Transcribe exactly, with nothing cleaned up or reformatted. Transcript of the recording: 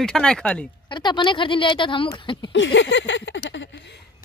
मीठा नहीं खाली। अरे तो अपने खरीद ले आई तो हम खा।